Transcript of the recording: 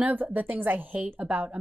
One of the things I hate about